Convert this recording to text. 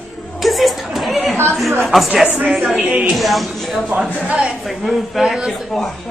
Cause it's the pen of destiny. Like move back and forth.